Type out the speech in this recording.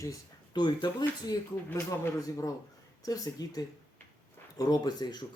Тою таблицею, яку ми з вами розібрали, це все, діти, робиться і шукається.